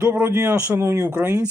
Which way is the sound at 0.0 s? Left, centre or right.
Right.